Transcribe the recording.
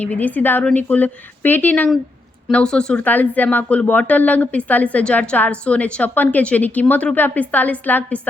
વિદેશી દારૂની કુલ પેટી નંગ 947, જેમાં કુલ બોટલ નંગ 45,456 કે જેની કિંમત રૂપિયા 45 લાખ.